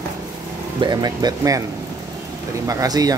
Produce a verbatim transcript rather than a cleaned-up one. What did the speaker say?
B M X Batman. Terima kasih yang